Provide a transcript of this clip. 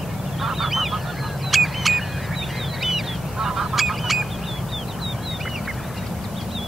(no speech)